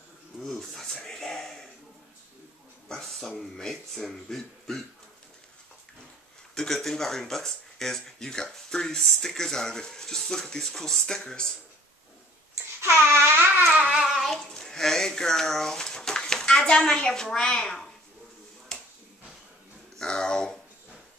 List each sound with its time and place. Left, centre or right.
0.4 s dog: centre
1.0 s a sound: centre
2.9 s speech: centre
6.5 s speech: centre
12.8 s babbling: right
13.7 s child singing: centre
14.0 s child singing: centre
14.3 s a sound: centre
20.0 s speech: centre